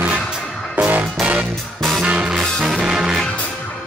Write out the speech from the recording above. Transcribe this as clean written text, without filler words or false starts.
(no speech)